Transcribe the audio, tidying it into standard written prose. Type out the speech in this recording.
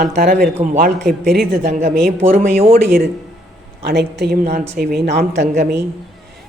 நான் தரவிருக்கும் வாழ்க்கை பெரிது தங்கமே. பொறுமையோடு இரு, அனைத்தையும் நான் செய்வேன். ஆம் தங்கமே.